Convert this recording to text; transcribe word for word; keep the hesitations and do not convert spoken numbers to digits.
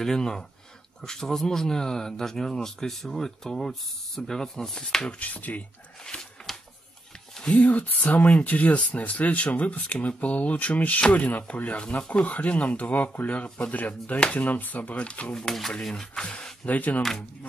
Разделено. Так что, возможно, даже невозможно, скорее всего, эта труба будет собираться у нас из трех частей. И вот самое интересное, в следующем выпуске мы получим еще один окуляр. На кой хрен нам два окуляра подряд? Дайте нам собрать трубу, блин. Дайте нам.